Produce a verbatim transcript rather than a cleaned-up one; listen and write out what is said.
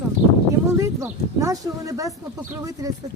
І молитвам нашого небесного покровителя.